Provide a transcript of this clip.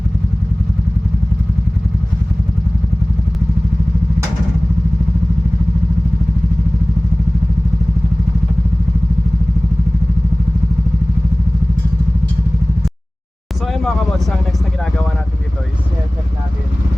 So ayun mga kamods, ang next na ginagawa natin dito is check natin.